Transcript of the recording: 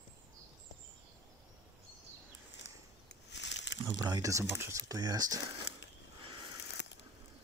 Dobra, idę zobaczyć, co to jest.